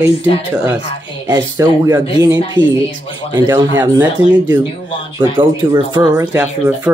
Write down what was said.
They do to us as though we are guinea pigs and don't have nothing to do but go to referrals after referrals.